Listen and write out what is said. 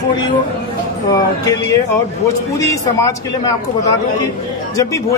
के लिए और भोजपुरी समाज के लिए मैं आपको बता दूं कि जब भी।